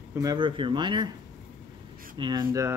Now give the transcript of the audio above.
Whomever if you're a minor. And